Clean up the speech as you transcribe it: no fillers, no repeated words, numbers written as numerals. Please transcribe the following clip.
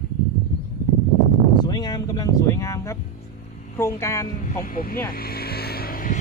สวยงามกำลังสวยงามครับ โครงการของผมเนี่ย